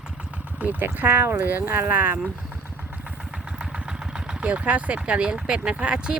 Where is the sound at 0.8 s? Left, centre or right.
Right.